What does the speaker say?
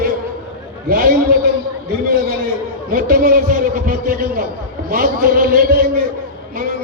ర్యాలీలు పోతాం దీని మీద. కానీ మొట్టమొదటిసారి ఒక ప్రత్యేకంగా మాకు జర లేట్ అయింది. మనం.